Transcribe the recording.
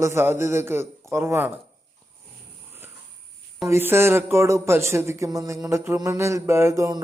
സാധ്യതയൊക്കെ കുറവാണ്. Visa record പരിശോധിക്കുമ്പോൾ നിങ്ങളുടെ ക്രിമിനൽ ബാക്ക്ഗ്രൗണ്ട്.